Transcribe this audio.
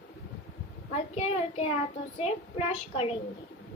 हल्के हल्के हाथों से ब्रश करेंगे।